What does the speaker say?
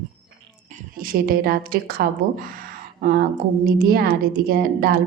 সেটাই রাত্রে খাবো ঘুগনি দিয়ে। আর এদিকে ডাল।